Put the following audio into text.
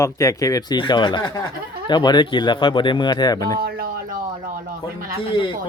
อกแจก KFC เจ้าล่ะ เจ้าบ่ได้กินแล้วค่อยบ่ได้เมื่อแท้บัดนี้ รอรอรอรอรอ คน ให้มารับกัน ที่ ทุกคน